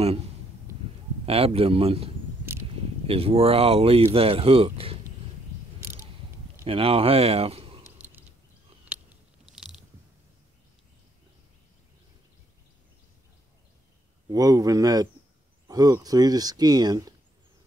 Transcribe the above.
Abdomen is where I'll leave that hook, and I'll have woven that hook through the skin.